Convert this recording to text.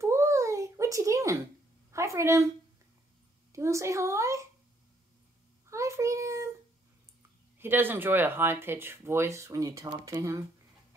Boy, what you doing? Hi, Freedom. Do you want to say hi? Hi, Freedom. He does enjoy a high-pitched voice when you talk to him.